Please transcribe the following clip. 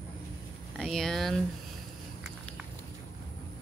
Ayan.